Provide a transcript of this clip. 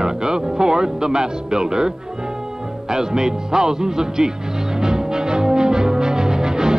America, Ford, the mass builder, has made thousands of Jeeps.